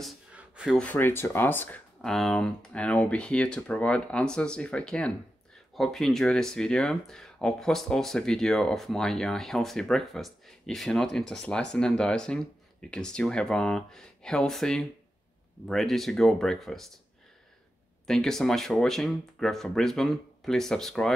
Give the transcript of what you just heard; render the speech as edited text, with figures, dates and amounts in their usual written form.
Feel free to ask, and I'll be here to provide answers if I can. Hope you enjoy this video. I'll post also a video of my healthy breakfast. If you're not into slicing and dicing, you can still have a healthy, ready to go breakfast. Thank you so much for watching. Greg for Brisbane. Please subscribe.